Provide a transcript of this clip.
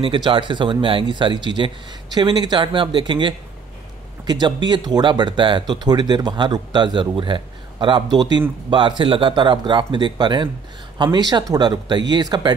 के चार्ट से समझ में आएंगी सारी चीज़ें। 6 महीने के चार्ट में आप देखेंगे कि जब भी ये थोड़ा बढ़ता है तो थोड़ी देर वहाँ रुकता ज़रूर है, और आप 2-3 बार से लगातार आप ग्राफ में देख पा रहे हैं हमेशा थोड़ा रुकता है। ये इसका।